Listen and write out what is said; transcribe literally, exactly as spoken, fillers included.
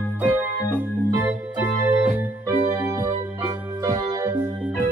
(no speech)